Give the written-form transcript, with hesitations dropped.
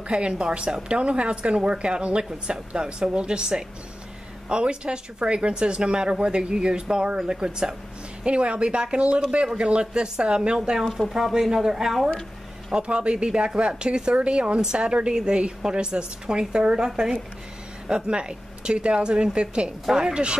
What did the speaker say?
Okay in bar soap. Don't know how it's going to work out in liquid soap though, so we'll just see. Always test your fragrances no matter whether you use bar or liquid soap. Anyway, I'll be back in a little bit. We're going to let this melt down for probably another hour. I'll probably be back about 2:30 on Saturday, the, what is this, 23rd, I think, of May, 2015. I wanted to show